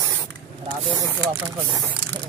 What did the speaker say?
खराब है बोल के वापस पड़।